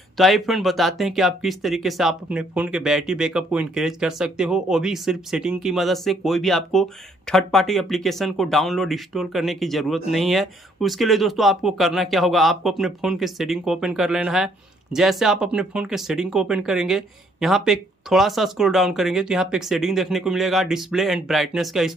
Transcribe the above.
तो आइए फ्रेंड बताते हैं कि आप किस तरीके से आप अपने फ़ोन के बैटरी बैकअप को इंक्रीज कर सकते हो, वो भी सिर्फ सेटिंग की मदद से। कोई भी आपको third party application को डाउनलोड इंस्टॉल करने की ज़रूरत नहीं है। उसके लिए दोस्तों आपको करना क्या होगा, आपको अपने फ़ोन के सेटिंग को ओपन कर लेना है। जैसे आप अपने फ़ोन के सेटिंग को ओपन करेंगे, यहाँ पे थोड़ा सा स्क्रॉल डाउन करेंगे तो यहाँ पे एक सेटिंग देखने को मिलेगा display and brightness का। इस